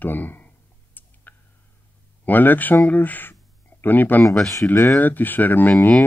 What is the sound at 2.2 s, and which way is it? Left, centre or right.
Speech, left.